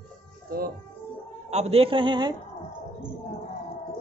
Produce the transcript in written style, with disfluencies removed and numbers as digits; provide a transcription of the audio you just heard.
तो आप देख रहे हैं।